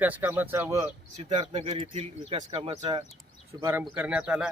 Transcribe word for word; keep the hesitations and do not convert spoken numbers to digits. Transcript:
विकास कामाचा व सिद्धार्थनगर येथील विकास कामाचा शुभारंभ करण्यात आला.